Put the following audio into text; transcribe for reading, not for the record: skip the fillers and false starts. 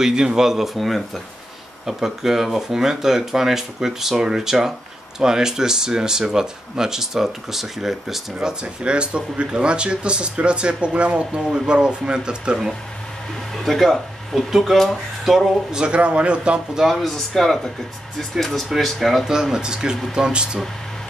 1 ватт в момента. А пък в момента е това нещо, което се увеличава. Това нещо е 70 вата. Значи става тук са 1500 вата. 1100 кубика. Значи тази аспирация е по-голяма от много бибар в момента в Търново. Така, от тук второ захранване, оттам подаваме за скарата. Като ти искаш да спреш скарата, натискаш бутончето.